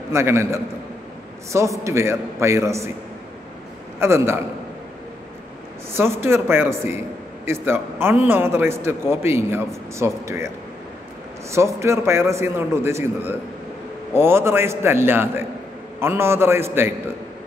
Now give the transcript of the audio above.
എന്നൊക്കെയാണ് എന്റെ അർത്ഥം. സോഫ്റ്റ്വെയർ പൈറസി അതെന്താണ്? Software piracy is the unauthorised copying of software. Software piracy എന്നുകൊണ്ട് ഉദ്ദേശിക്കുന്നത് ഓതറൈസ്ഡ് അല്ലാതെ അൺഓതറൈസ്ഡ് ആയിട്ട്.